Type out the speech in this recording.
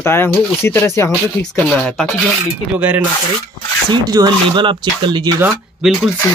बताया हूँ उसी तरह से यहाँ पे फिक्स करना है ताकि जो है लीकेज वगैरह ना करे। सीट जो है लेवल आप चेक कर लीजिएगा, बिल्कुल।